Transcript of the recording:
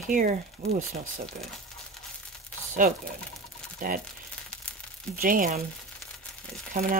Here, ooh, it smells so good. So good. That jam is coming out.